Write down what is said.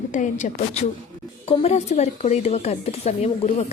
జరుగుతాయని చెప్పొచ్చు. కుంభరాశి వారికి కూడా ఇది ఒక అద్భుత సమయం. గురువు.